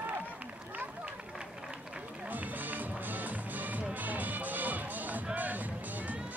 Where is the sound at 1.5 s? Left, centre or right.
Centre; by 6.2 s right.